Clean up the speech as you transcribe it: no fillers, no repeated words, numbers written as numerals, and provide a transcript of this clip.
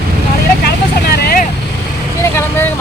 காலையில் கிளம்ப சொன்னார். சீக்கிரம் கிளம்பு.